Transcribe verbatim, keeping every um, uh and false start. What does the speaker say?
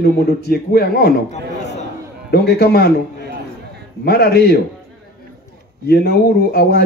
Mondo otiek we ang'ono? Donge kamano? Mar ariyo, yienauru awach.